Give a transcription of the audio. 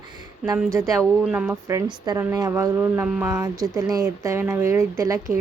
ನಮ್ಮ ಜೊತೆ ಅವು ನಮ್ಮ ಫ್ರೆಂಡ್ಸ್ ಥರನೇ ಯಾವಾಗಲೂ ನಮ್ಮ ಜೊತೆಲೇ ಇರ್ತವೆ. ನಾವು ಹೇಳಿದ್ದೆಲ್ಲ.